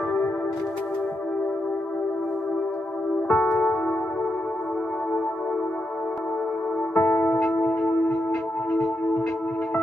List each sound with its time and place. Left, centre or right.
3.4 s music: centre
7.0 s music: left